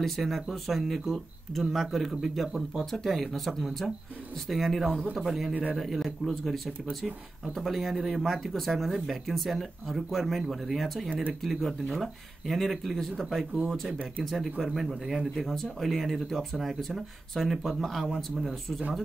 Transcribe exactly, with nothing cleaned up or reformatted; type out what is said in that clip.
सेनाको सैन्यको जुन माग गरेको विज्ञापन पद छ त्यहाँ हेर्न सक्नुहुन्छ। जस्तै यहाँनिर आउनुभयो, तपाईँले यहाँनिर आएर यसलाई क्लोज गरिसकेपछि अब तपाईँले यहाँनिर यो माथिको साइडमा चाहिँ vacancy and requirement भनेर यहाँ छ, यहाँनिर क्लिक गरिदिनु होला। यहाँनिर क्लिक गरेपछि तपाईँको चाहिँ vacancy and requirement भनेर यहाँनिर देखाउँछ। अहिले यहाँनिर त्यो अप्सन आएको छैन। सैन्य पदमा आह्वान सम्बन्धी सूचना आउँछ।